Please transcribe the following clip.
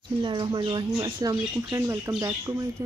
Bismillahirrahmanirrahim. Assalamu alaikum friend, welcome back to my channel.